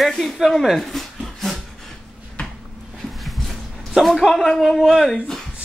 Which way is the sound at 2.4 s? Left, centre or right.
Left.